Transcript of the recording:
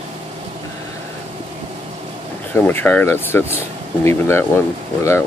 How much higher that sits than even that one or that